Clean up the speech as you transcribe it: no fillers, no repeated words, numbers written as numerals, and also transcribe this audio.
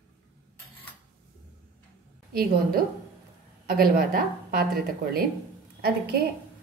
ಈಗ ಒಂದು ಅಗಲವಾದ ಪಾತ್ರೆ ತಗೊಳ್ಳಿ. ಅದಕ್ಕೆ